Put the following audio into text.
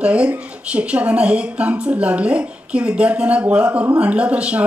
आहेत. शिक्षकांना हे एक काम लागले की विद्यार्थ्यांना गोळा करून आणलं तर शाळा.